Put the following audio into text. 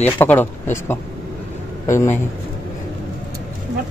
ये पकड़ो इसको, अभी मैं ही।